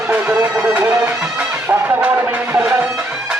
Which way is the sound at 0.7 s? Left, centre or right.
Right.